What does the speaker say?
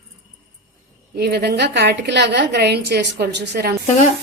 ఈ విధంగా కాటికిలాగా గ్రైండ్ చేసుకోవాలి. చూసారు, అంతగా.